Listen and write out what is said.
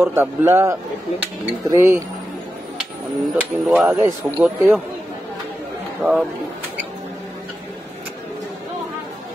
Tabla, 3. Mandot yung duha guys, hugot kayo. Grabe.